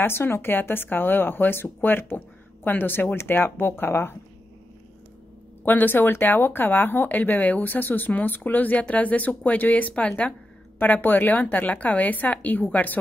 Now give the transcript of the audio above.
Brazo no queda atascado debajo de su cuerpo cuando se voltea boca abajo. Cuando se voltea boca abajo, el bebé usa sus músculos de atrás de su cuello y espalda para poder levantar la cabeza y jugar.